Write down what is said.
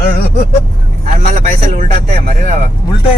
And మళ్ళీ పైసలు ఉల్టా వస్తాయా మరి రావా? ఉల్టా.